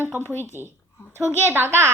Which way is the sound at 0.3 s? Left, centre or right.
Left.